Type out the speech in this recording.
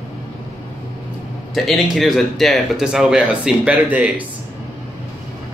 The indicators are dead, but this elevator has seen better days.